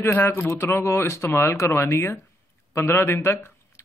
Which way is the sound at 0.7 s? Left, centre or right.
Left.